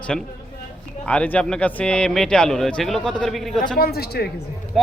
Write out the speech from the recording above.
আর এই যে আপনার কাছে মেটে আলু রয়েছে, এগুলো কত করে বিক্রি করছেন? 50 টাকা কেজি।